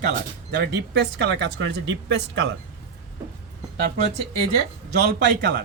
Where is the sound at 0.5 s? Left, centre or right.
Right.